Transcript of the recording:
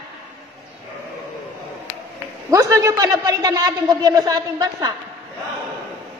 Gusto niyo ba na palitan ang ating gobyerno sa ating bansa?